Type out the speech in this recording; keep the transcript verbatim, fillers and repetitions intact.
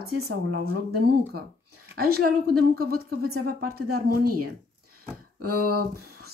Sau la un loc de muncă. Aici, la locul de muncă, văd că veți avea parte de armonie. Uh,